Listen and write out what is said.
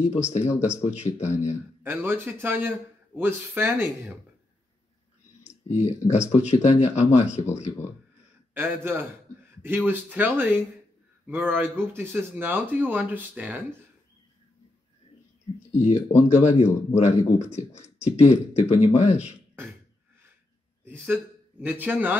Его стоял Господь Чайтанья. And Lord Chaitanya was fanning him. И Господь Чайтанья омахивал его. And he was telling Murari Gupta, he says, "Now do you understand?" И он говорил Мурари Гупте: «Теперь ты понимаешь?» He said, Nityananda.